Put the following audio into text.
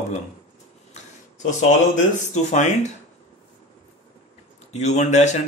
Problem. So solve this to find u1 dash and